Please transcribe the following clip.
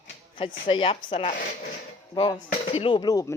ขยับสละ บ่ สิลูบๆ